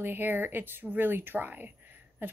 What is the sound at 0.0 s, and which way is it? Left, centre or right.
Speech, right.